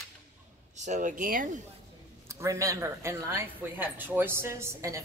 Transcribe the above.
So again, remember, in life we have choices, and if